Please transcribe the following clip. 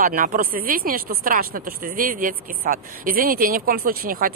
Ладно, а просто здесь мне что страшно, то что здесь детский сад. Извините, я ни в коем случае не хочу.